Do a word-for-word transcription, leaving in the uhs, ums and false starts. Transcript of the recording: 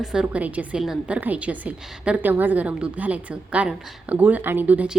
सर्व करायची असेल, नंतर खायची असेल तर तेव्हाच गरम दूध घालायचं, कारण गूळ आणि दुधाची.